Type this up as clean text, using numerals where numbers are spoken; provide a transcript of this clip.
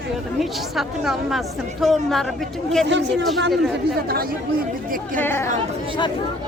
Hiç satın almazdım. Tohumları bütün kendim yetiştirirdim. Biz de daha bu yıl bir dek He, tabii.